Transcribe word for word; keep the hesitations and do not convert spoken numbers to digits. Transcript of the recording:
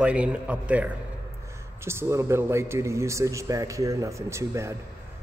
Lighting up there. Just a little bit of light duty usage back here, nothing too bad.